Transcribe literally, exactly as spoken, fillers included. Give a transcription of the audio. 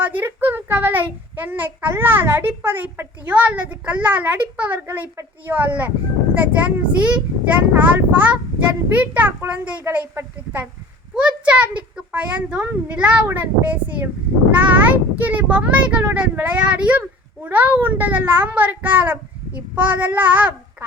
இருக்கும் கவலை என்னை கல்லால் அடிப்பதை பற்றியோ அல்லது கல்லால் அடிப்பவர்களை பற்றியோ அல்ல, இந்த Gen Z, Gen Alpha, Gen Beta குழந்தைகளை பற்றித்தான். பூச்சாண்டிக்கு பயந்தும் நிலாவுடன் பேசியும் நாய் கிளி பொம்மைகளுடன் விளையாடியும் உணவு உண்டதெல்லாம் ஒரு காலம். இப்போதெல்லாம்.